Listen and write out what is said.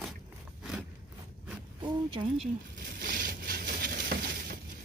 Ô, chẳng gì.